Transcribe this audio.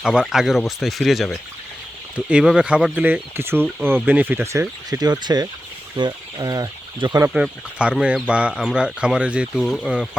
আবার আগের অবস্থায় ফিরে যাবে। তো এইভাবে খাবার দিলে কিছু বেনিফিট আছে। সেটি হচ্ছে যখন আপনার ফার্মে বা আমরা খামারে যেহেতু।